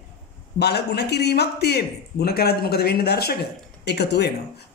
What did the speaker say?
බල ගුණ කිරීමක් තියෙන්නේ. ගුණ කරද්දි මොකද වෙන්නේ දර්ශක? එකතු වෙනවා.